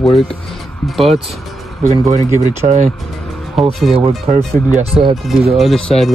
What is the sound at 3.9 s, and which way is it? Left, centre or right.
Speech, centre.